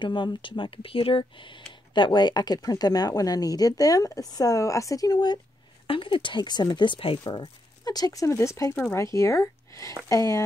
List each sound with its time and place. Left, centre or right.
0.0 s speech: left
1.7 s speech: left
5.9 s speech: left
7.8 s speech: left